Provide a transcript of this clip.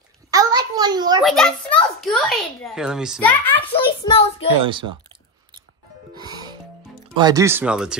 I would like one more. Wait, that smells good. Here, let me smell. That actually smells good. Here, let me smell. Oh, I do smell the